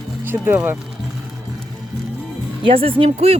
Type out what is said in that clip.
Чудово. Я зазнімкую.